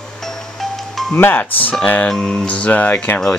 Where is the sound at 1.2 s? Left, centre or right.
Left.